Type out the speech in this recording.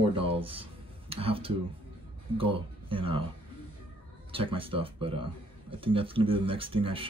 More dolls. I have to go and check my stuff, but I think that's gonna be the next thing I